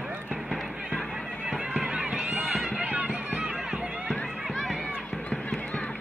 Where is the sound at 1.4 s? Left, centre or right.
Centre.